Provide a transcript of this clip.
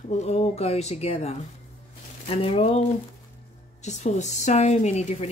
Will all go together, and they're all just full of so many different